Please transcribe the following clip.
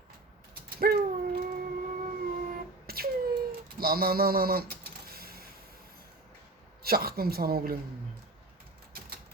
Lan lan lan lan lan. Çaktım sana oğlum.